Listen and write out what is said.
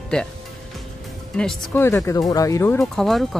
て。ね、しつこいだけど、ほら、いろいろ変わるか。